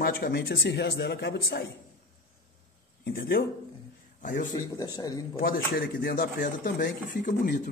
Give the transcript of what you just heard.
Automaticamente esse resto dela acaba de sair. Entendeu? Aí eu pode deixar ele, pode deixar ele aqui dentro da pedra também, que fica bonito.